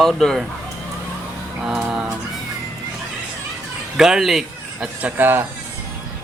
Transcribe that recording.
Powder, garlic, at saka.